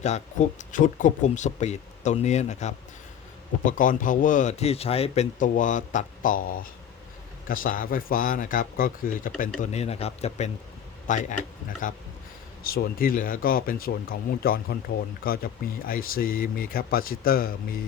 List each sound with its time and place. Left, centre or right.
0.0 s speech: left